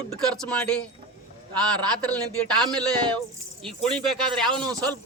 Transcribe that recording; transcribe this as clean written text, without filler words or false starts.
ದುಡ್ಡು ಖರ್ಚು ಮಾಡಿ ಆ ರಾತ್ರಿ ನಿಂತಿಟ್ಟು ಆಮೇಲೆ ಈ ಕುಣಿಬೇಕಾದ್ರೆ ಯಾವನೋ ಸ್ವಲ್ಪ.